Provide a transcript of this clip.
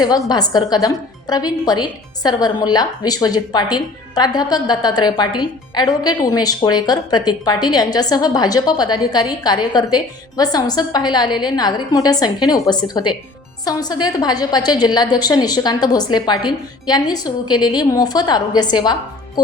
सेवक भास्कर कदम, प्रवीण परीट, सरवर मुल्ला, विश्वजित पाटील, प्राध्यापक दत्तात्रय पाटील, ॲडव्होकेट उमेश कोळेकर, प्रतीक पाटील यांच्यासह भाजप पदाधिकारी, कार्यकर्ते व संसद पाहायला आलेले नागरिक मोठ्या संख्येने उपस्थित होते. संसदेत भाजपाचे जिल्हाध्यक्ष निशिकांत भोसले पाटील यांनी सुरू केलेली मोफत आरोग्य सेवा.